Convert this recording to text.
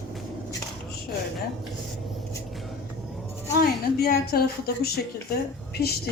Şöyle. Aynı diğer tarafı da bu şekilde pişti.